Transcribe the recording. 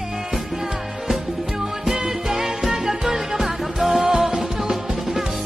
หนูชื่อเจนมากับนุ่นแล้วก็มากับโบ